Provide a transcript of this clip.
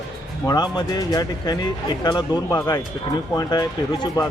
मुळामध्ये या ठिकाणी एकाला दोन बागा आहेत. पिकनिक पॉईंट आहे, पेरूची बाग.